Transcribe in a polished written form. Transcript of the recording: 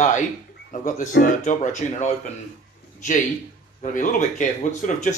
A. I've got this Dobrotuner open G. Got to be a little bit careful. It's sort of just